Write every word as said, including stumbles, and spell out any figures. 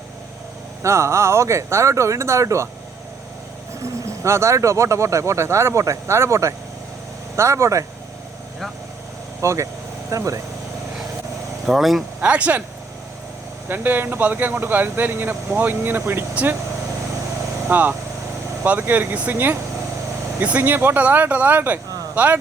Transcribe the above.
ആ ആ ഓക്കെ, താഴോട്ട് വാ, വീണ്ടും താഴോട്ട് വാ. ആ താഴോട്ട് വാ, പോട്ടെ പോട്ടെ പോട്ടെ, താഴെ പോട്ടെ, താഴെ പോട്ടെ, താഴെ പോട്ടെ. ഓക്കെ, ഇത്രയും പോരെ. റോളിംഗ്. ആക്ഷൻ. രണ്ട് കൈ കൊണ്ട് പതുക്കെ അങ്ങോട്ട് കഴുത്തേൽ ഇങ്ങനെ മുഖം ഇങ്ങനെ പിടിച്ച്, ആ പതുക്കെ ഒരു കിസ്സിങ്, കിസ്സിങ്. പോട്ടെ, താഴട്ടെ താഴട്ടെ താഴട്ടെ.